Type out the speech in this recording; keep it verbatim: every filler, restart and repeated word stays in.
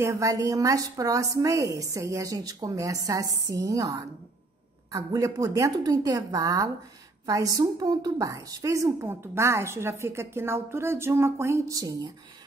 Intervalinho mais próximo é esse. Aí, a gente começa assim, ó, agulha por dentro do intervalo, faz um ponto baixo. Fez um ponto baixo, já fica aqui na altura de uma correntinha.